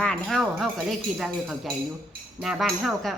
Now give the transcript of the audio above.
บ้านเฮา เฮาก็เลยคิดว่า เออ เข้าใจอยู่ หน้าบ้านเฮาก็